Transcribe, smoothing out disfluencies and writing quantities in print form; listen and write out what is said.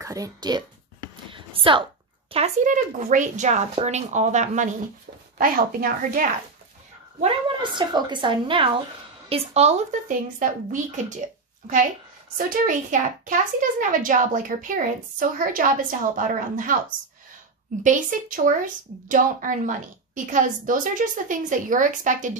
couldn't do. So Cassie did a great job earning all that money by helping out her dad. What I want us to focus on now is all of the things that we could do, okay? So to recap, Cassie doesn't have a job like her parents, so her job is to help out around the house. Basic chores don't earn money because those are just the things that you're expected to